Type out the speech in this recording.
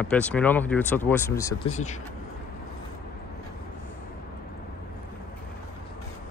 5 миллионов 980 тысяч.